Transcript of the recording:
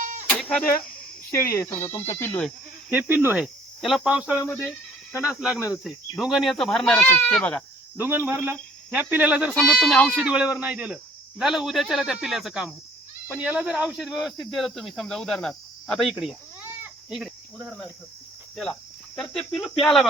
एखाद्या शेळी आहे समजा, तुमचं पिल्लू आहे, हे पिल्लू आहे, त्याला पावसाळ्यामध्ये संडास लागणारच आहे, ढोंगण याचं भरणारच आहे. हे बघा, ढोंगण भरलं. ह्या पिल्ल्याला जर समजा तुम्ही औषध वेळेवर नाही दिलं, झालं, उद्याच्याला त्या पिल्ल्याचं काम होत. पण याला जर औषध व्यवस्थित दिलं तुम्ही, समजा उदाहरणार्थ, आता इकडे या, इकडे, उदाहरणार्थ त्याला, तर ते पिल्लू प्याला.